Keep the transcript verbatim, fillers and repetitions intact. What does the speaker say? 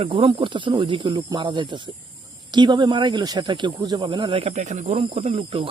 গরম করতেছেন, ওইদিকে লোক মারা যাইতেছে। কিভাবে মারা গেল সেটা কেউ খুঁজে পাবে না। লাইক আপনি এখানে গরম করবেন, লোকটা।